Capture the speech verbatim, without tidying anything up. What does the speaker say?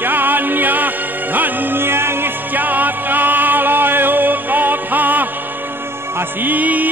চান্যংশ্চাত্রালয়ো তথা। আসি।